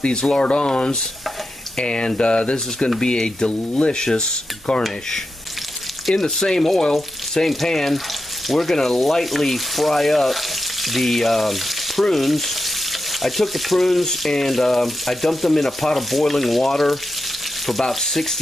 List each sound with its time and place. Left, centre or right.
0.0 s speech: left
6.2 s speech: centre
17.6 s frying: centre